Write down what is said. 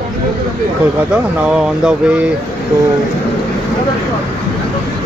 Kolkata. Now on the way to